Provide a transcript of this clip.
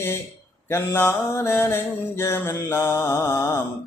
கல்லான நெஞ்சமெல்லாம்.